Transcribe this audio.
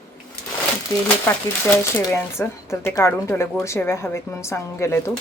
ते हे पाकिट जे आहे शेवयांचं, तर ते काढून ठेवलं. गोड शेव्या हवेत म्हणून सांगून गेलाय तो.